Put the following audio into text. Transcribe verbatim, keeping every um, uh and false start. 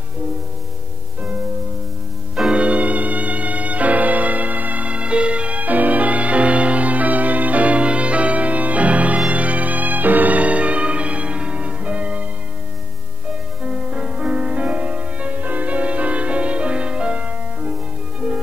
(no speech)